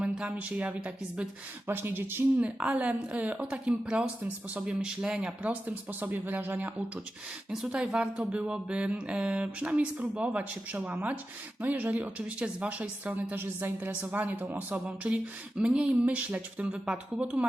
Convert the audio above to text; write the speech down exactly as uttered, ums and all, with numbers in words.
Momentami się jawi taki zbyt właśnie dziecinny, ale o takim prostym sposobie myślenia, prostym sposobie wyrażania uczuć. Więc tutaj warto byłoby przynajmniej spróbować się przełamać, no jeżeli oczywiście z Waszej strony też jest zainteresowanie tą osobą, czyli mniej myśleć w tym wypadku, bo tu